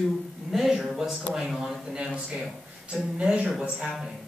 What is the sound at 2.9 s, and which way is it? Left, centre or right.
Speech, right.